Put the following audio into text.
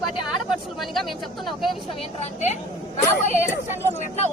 party ఆడపడుచులు మనిగా మేము చెప్తున్న ఒకే విషయం ఏంటంటే, రాబోయే ఎలక్షన్ లో నువ్వు ఎట్లా